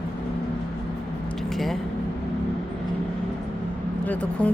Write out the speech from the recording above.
이렇게. 그래도.